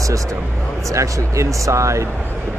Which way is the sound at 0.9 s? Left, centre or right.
Right.